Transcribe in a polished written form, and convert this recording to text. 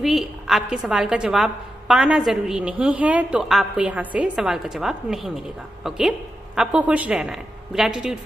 भी आपके सवाल का जवाब पाना जरूरी नहीं है, तो आपको यहाँ से सवाल का जवाब नहीं मिलेगा। ओके, आपको खुश रहना है, ग्रेटिट्यूड।